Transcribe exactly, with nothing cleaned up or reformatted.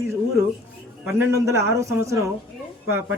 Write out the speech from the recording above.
ఈ ఊరు పన్నెండు వందల ఆరో సంవత్సరం ప-.